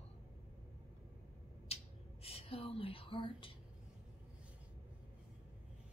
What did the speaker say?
So my heart.